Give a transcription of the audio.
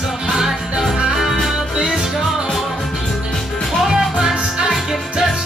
So I know I'll be strong. For once I can touch.